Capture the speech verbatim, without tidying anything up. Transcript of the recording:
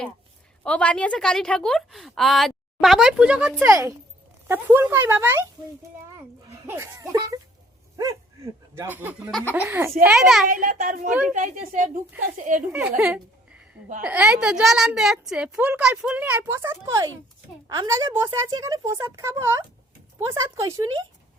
ও বানিয়েছে কালী ঠাকুর। আর বাবাই পুজো করছে। তা ফুল কই বাবাই? এই দেখ। তার মটিটাইতে সে ঢুকতাছে, এ ঢুকে। এই তো জল আনতে যাচ্ছে। ফুল কই? ফুল নিয়ে আয়। প্রসাদ কই? আমরা যে বসে আছি এখানে প্রসাদ খাবো, প্রসাদ কই শুনি?